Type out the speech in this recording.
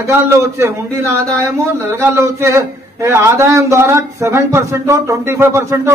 దర్గాల్లో వచ్చే హుండీల ఆదాయము, దర్గాల్లో వచ్చే ఆదాయం ద్వారా 7%, 25%.